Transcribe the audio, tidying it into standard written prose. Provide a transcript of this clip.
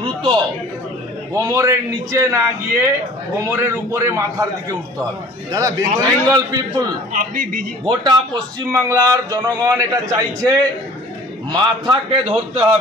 দ্রুত কোমরের নিচে না গিয়ে কোমরের উপরে মাথার দিকে উঠতে হবে। বেঙ্গল পিপুল, গোটা পশ্চিমবাংলার জনগণ এটা চাইছে, মাথাকে ধরতে হবে।